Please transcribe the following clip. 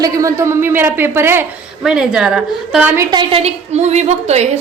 की म्हणतो, "मम्मी, मेरा पेपर है, मैं नहीं जा रहा." तर आम्ही टायटॅनिक मूवी बघतोय. हे.